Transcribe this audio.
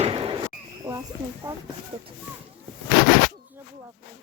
Класний парк тут. Тут вже була.